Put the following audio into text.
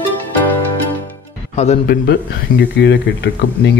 அதன் பின்பு இங்கே கீழே கேட்டிருக்கும், நீங்கள்.